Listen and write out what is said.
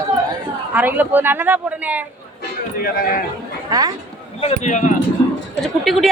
அரை கிலோ போதும். நல்லதா போடுனே. ஆ, கொஞ்சம் குட்டி குட்டியா.